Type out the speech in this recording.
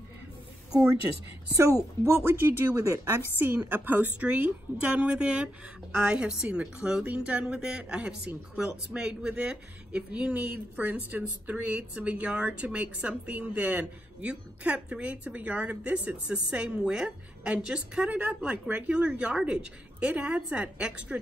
Gorgeous. So what would you do with it? I've seen upholstery done with it. I have seen the clothing done with it. I have seen quilts made with it. If you need, for instance, 3/8 of a yard to make something, then you cut 3/8 of a yard of this. It's the same width, and just cut it up like regular yardage. It adds that extra